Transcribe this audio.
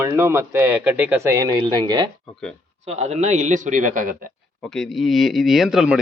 ಮಣ್ಣು ಮತ್ತೆ ಕಡ್ಡಿ ಕಸ ಏನು ಇಲ್ದಂಗೆ. ಸೊ ಅದನ್ನ ಇಲ್ಲಿ ಸುರಿಬೇಕಾಗತ್ತೆ. ಓಕೆ, ಇದು ಯಂತ್ರಲ್ಲಿ.